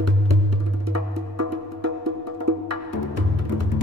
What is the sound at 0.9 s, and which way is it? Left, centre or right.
Music, right.